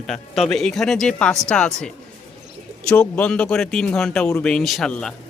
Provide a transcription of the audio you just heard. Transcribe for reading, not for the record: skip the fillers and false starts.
তবে এখানে যে 5টা আছে চোখ বন্ধ করে 3 ঘন্টা উড়বে ইনশাল্লাহ।